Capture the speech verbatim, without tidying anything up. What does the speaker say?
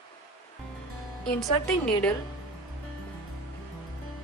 Insert the needle.